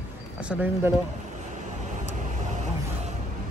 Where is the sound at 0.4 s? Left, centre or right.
Centre.